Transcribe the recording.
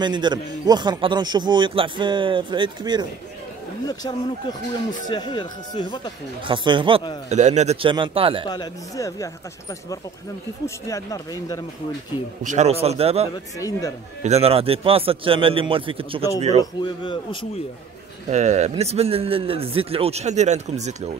80 درهم. واخا نقدروا نشوفوا يطلع في العيد الكبير. لا أكثر من هكا خويا مستحيل، خاصو يهبط أخويا. خاصو يهبط. لأن هذا الثمن طالع. طالع بزاف كاع، حقاش البرقوق حنا ما كيفوتش اللي عندنا 40 درهم أخويا الكيلو. وشحال وصل دابا؟ دابا 90 درهم. إذا راه dépasse الثمن اللي موالفين كنتو كتبيعوا. أخويا وشوية. بالنسبة للزيت العود، شحال داير عندكم زيت العود؟